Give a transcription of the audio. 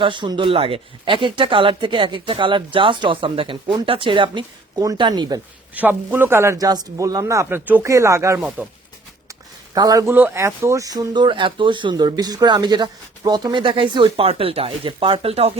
সুন্দর লাগে। এক একটা কালার থেকে এক একটা colour just awesome. দেখেন কোনটা ছেড়ে আপনি কোনটা নিবেন, সবগুলো কালার জাস্ট বললাম না আপনার চোখে লাগার মতো। কালারগুলো এত সুন্দর, এত সুন্দর। বিশেষ করে আমি যেটা প্রথমে দেখাইছি ওই পার্পেলটা, এই যে পার্পেলটাও।